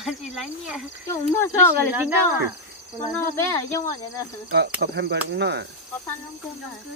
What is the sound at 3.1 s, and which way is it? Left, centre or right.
Speech, centre.